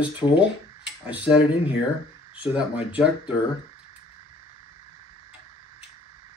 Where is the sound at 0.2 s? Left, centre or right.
Centre.